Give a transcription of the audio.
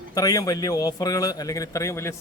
ഇത്രയും വലിയ ഓഫറുകൾ അല്ലെങ്കിൽ ഇത്രയും വലിയ